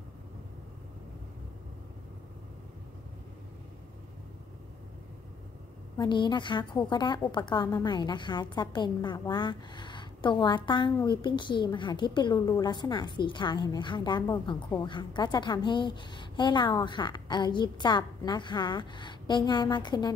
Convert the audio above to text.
วันนี้นะคะครูก็ได้อุปกรณ์มาใหม่นะคะ จะเป็นแบบว่า ตัวตั้งวิปปิ้งครีมค่ะที่เป็นรูๆลักษณะสีขาวเห็นไหมคะด้านบนของครูค่ะ ก็จะทำให้เราค่ะหยิบจับนะคะ ได้ง่ายมากขึ้นนั่น